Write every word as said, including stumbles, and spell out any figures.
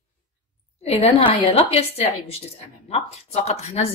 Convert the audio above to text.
إذا ها هي la pièce تاعي وجدت امامنا. فقط هنا.